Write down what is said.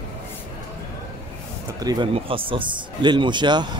تقريبا مخصص للمشاة.